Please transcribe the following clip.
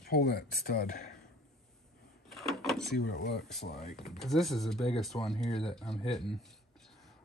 Pull that stud, see what it looks like. Because this is the biggest one here that I'm hitting.